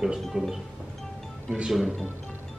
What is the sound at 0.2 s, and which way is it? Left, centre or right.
Speech, centre.